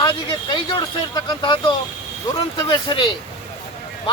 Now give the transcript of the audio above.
ಹಾದಿಗೆ ಕೈ ಜೋಡಿಸ್ತಾ ಇರ್ತಕ್ಕಂತಹದ್ದು ದುರಂತವೇ ಸರಿ.